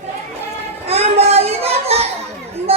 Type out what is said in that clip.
Amba ina.